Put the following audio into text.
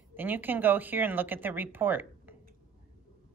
Then you can go here and look at the report.